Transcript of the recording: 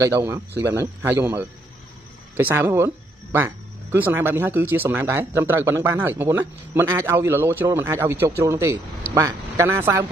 កៃដូងមកស្លីបែបហ្នឹងហើយយកមកមើលគេសើមបងប្អូនបាទគឺសំណើមបែបនេះហើយគឺជាសំណើមដែរត្រឹមត្រូវប៉ុណ្ណឹងបានហើយបងប្អូនណាមិនអាចឲ្យវាលលោជ្រុលមិនអាចឲ្យវាជោគជ្រុលនោះទេបាទកាលណាសើម។